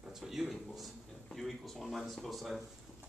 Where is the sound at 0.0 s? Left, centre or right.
Centre.